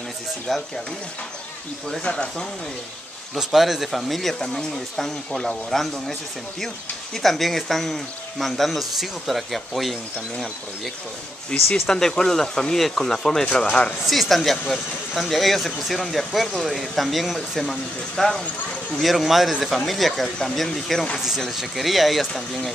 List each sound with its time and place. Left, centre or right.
0.5 s speech: centre
2.0 s speech: centre
3.3 s speech: centre
7.2 s speech: centre
11.5 s speech: centre
13.7 s speech: left
14.0 s speech: centre